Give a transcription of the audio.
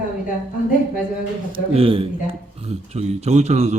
감사합니다. 아, 네, 마지막으로 받도록 예, 하겠습니다. 저기 정의철 선수.